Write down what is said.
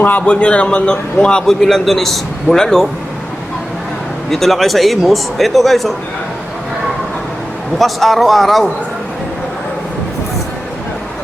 Habol nyo na naman, kung habol nyo lang doon is bulalo, dito lang kayo sa Imus. Ito guys, oh. Bukas araw-araw.